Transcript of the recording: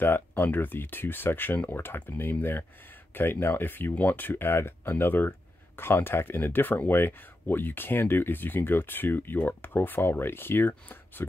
that under the to section or type a name there. Okay, now if you want to add another contact in a different way, what you can do is you can go to your profile right here. So